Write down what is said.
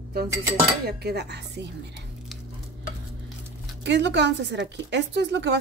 Entonces esto ya queda así, miren. ¿Qué es lo que vamos a hacer aquí? Esto es lo que va a